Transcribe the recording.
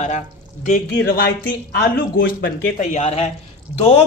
हमारा देगी रवायती आलू गोश्त बनके तैयार है। 2।